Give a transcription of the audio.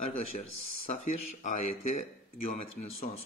Arkadaşlar Safir AYT geometrinin son.